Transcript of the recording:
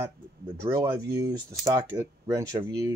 The drill I've used, the socket wrench I've used.